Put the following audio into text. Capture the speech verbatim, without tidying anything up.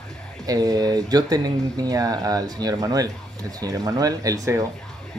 Eh, yo tenía al señor Emanuel, el señor Emanuel, el C E O.